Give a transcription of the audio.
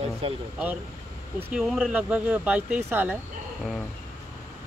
और उसकी उम्र लगभग 22-23 साल है।